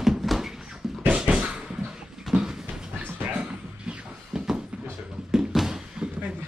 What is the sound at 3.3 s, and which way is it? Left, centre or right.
Music, right.